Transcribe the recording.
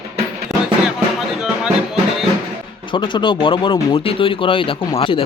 রয়েছে এখন আমাদের জোড়া মহাদেব মন্দিরে। ছোট ছোট বড় বড় মূর্তি তৈরি করা হয়। দেখো মাছে।